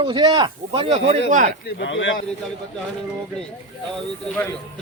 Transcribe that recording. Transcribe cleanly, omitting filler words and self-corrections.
છે, ઉભા રહ્યો થોડીક વાર. 40, 50, 19, 20, 30.